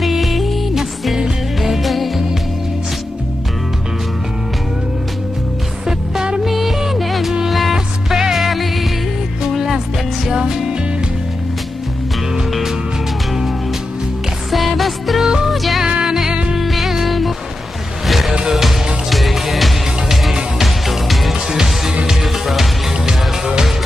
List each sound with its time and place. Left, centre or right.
0.0 s music: centre
1.6 s music: centre
6.4 s music: centre
7.7 s music: centre
14.5 s music: centre